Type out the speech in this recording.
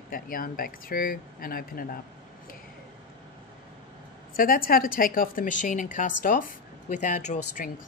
That yarn back through and open it up. So that's how to take off the machine and cast off with our drawstring.